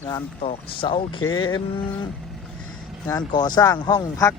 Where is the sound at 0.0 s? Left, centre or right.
Centre.